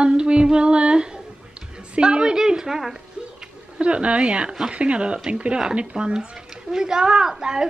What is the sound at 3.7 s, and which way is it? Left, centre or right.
Speech, right.